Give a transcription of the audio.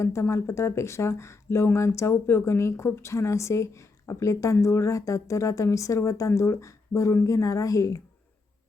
तमालपत्रापेक्षा लवंगांच्या उपयोगाने खूप छान असे आपले तांदूळ राहतात. तर आता मी सर्व तांदूळ भरून घेणार आहे.